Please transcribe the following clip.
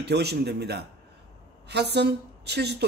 데우시면 됩니다. 핫은 70도.